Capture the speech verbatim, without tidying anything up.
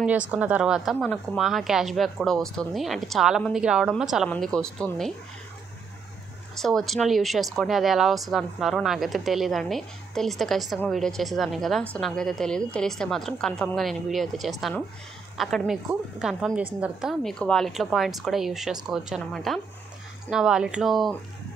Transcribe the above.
చేసుకున్న తర్వాత మనకు మహా క్యాష్ బ్యాక్ కూడా వస్తుంది. అంటే చాలామందికి రావడంలో చాలామందికి వస్తుంది. సో వచ్చిన వాళ్ళు యూజ్ చేసుకోండి. అది ఎలా వస్తుంది అంటున్నారు, నాకైతే తెలియదండి. తెలిస్తే ఖచ్చితంగా వీడియో చేసేదాన్ని కదా. సో నాకైతే తెలియదు. తెలిస్తే మాత్రం కన్ఫర్మ్గా నేను వీడియో అయితే చేస్తాను. అక్కడ మీకు కన్ఫర్మ్ చేసిన తర్వాత మీకు వాలెట్లో పాయింట్స్ కూడా యూజ్ చేసుకోవచ్చు అనమాట. నా వాలెట్లో.